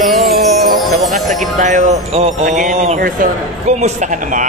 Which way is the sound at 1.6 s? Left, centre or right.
Right.